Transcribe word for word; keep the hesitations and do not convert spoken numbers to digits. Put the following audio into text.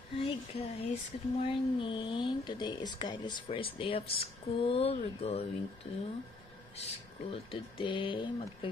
Hi guys, good morning. Today is Kylie's first day of school. We're going to school today.